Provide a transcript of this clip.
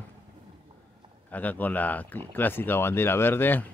Acá con la clásica bandera verde.